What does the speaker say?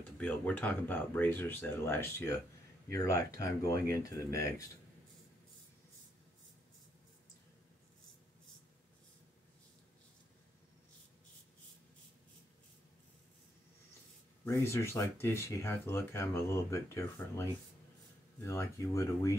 The build. We're talking about razors that last you your lifetime going into the next. Razors like this, you have to look at them a little bit differently than like you would a